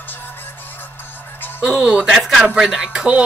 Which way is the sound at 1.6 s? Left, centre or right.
Centre.